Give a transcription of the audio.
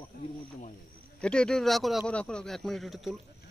এটা এটা রাখো রাখো রাখো রাখো, এক মিনিট, এটা তোলো।